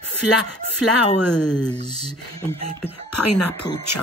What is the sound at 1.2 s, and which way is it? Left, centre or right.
Speech, left.